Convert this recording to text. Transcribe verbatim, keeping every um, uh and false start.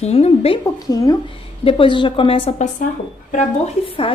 Bem pouquinho, depois eu já começo a passar a roupa. Pra borrifar,